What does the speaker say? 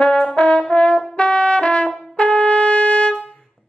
(no speech)